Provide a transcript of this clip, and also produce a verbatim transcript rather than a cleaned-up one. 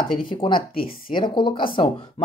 Ele ficou na terceira colocação.